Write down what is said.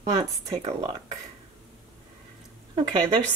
Let's take a look. Okay, they're